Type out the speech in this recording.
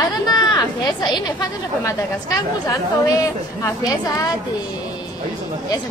Anarana, avy aiza? Eny e, fantatra avy Madagasikara moa zany fa hoe avy aiza dia aiza?